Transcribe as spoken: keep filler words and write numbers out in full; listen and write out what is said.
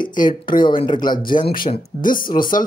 Atrioventricular junction. This results